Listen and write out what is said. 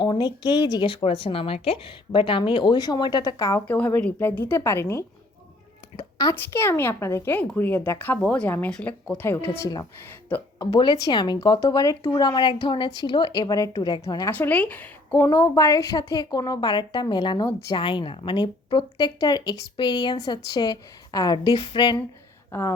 অনেকেই জিজ্ঞেস করেছেন আমাকে, বাট আমি ওই সময়টাতে কাউকে ওভাবে রিপ্লাই দিতে পারিনি। তো আজকে আমি আপনাদেরকে ঘুরিয়ে দেখাবো যে আমি আসলে কোথায় উঠেছিলাম। তো বলেছি আমি গতবারের ট্যুর আমার এক ধরনের ছিল, এবারের ট্যুর এক ধরনের। আসলেই কোনো বারের সাথে কোনো বারেরটা মেলানো যায় না, মানে প্রত্যেকটার এক্সপেরিয়েন্স হচ্ছে ডিফারেন্ট।